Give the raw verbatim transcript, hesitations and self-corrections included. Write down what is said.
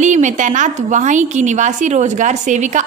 में तैनात वहीं की निवासी रोजगार सेविका।